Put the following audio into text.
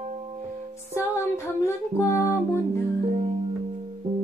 Gió âm thầm lướt qua muôn đời.